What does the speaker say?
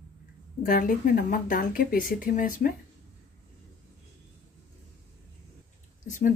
Garlic में नमक डाल के पीसी थी मैं इसमें।